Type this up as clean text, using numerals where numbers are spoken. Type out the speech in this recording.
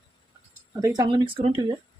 आता हे चांगलं मिक्स करून ठेवूया.